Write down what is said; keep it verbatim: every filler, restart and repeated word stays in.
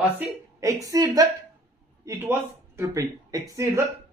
Passing exceed that it was tripping, exceed that.